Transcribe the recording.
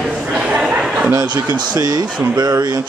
And as you can see, some very